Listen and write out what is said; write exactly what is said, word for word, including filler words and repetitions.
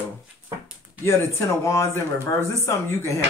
Yeah, the Ten of Wands in reverse. This is something you can handle.